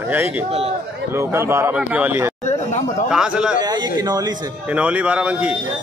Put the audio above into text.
यहीं की लोकल बाराबंकी वाली है। कहाँ से ये किनौली से। किनौली बाराबंकी।